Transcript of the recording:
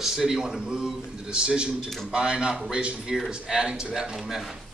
City on the move, and the decision to combine operation here is adding to that momentum.